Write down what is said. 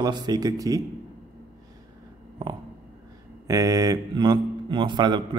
Fake aqui. Ó. Uma frase.